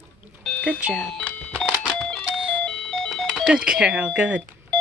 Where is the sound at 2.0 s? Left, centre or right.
Centre.